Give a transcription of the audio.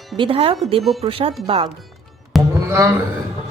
বিধায়ক দেবপ্রসাদ বাগ। স্বপনদার।